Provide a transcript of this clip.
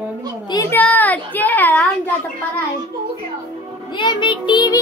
ये तो अच्छे आराम जाता पड़ा है। ये मिट्टी भी।